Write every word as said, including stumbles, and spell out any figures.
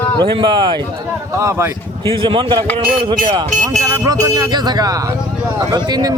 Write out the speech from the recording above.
রহিম ভাই। হ্যাঁ ভাই। কি হয়েছে, মন খারাপ করেন বলেছো? মন খারাপ, রতন নিয়ে গেছে গা। তিন দিন।